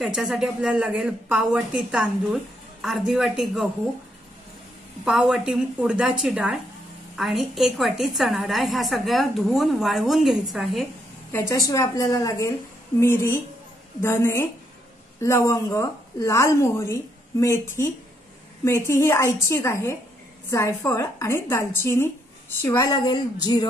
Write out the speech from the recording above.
त्याच्यासाठी आपल्याला लागेल पाव वाटी तांदूळ, अर्धी वाटी गहू, पाव वाटी उडदाची डाळ आणि एक वाटी चणा डाळ. ह्या सगळ्या धुवून वाळवून घ्यायचं आहे. त्याच्याशिवाय आपल्याला लागेल मिरी, धने, लवंग, लाल मोहरी, मेथी, मेथी ही ऐच्छिक आहे, जायफळ आणि दालचिनी. शिवाय लागेल जिरं.